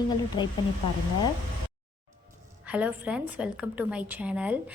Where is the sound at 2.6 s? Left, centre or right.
Centre.